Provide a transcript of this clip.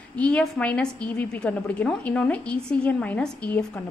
EF minus EVP கண்டுபிடிக்கணும். இன்னொன்று ECN minus EF.